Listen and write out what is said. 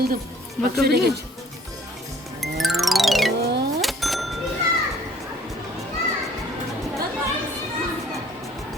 Bak şöyle geç.